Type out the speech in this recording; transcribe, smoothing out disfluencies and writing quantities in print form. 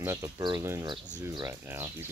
I'm at the Berlin Zoo right now. You